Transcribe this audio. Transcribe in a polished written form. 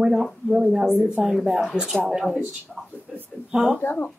We don't really know anything about his childhood. Huh?